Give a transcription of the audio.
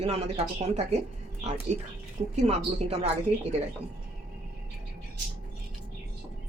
জন্য আমাদের কাপড় কম থাকে। আর এই কুকির মাপগুলো কিন্তু আমরা আগে থেকে কেটে রাখি।